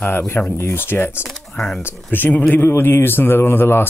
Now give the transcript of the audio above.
We haven't used yet, and presumably we will use in one of the last